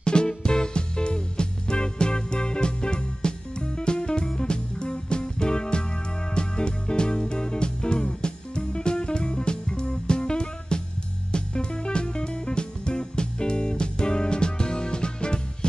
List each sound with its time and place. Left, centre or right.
0.0 s music: left